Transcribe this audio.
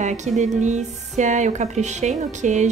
Que delícia! Eu caprichei no queijo.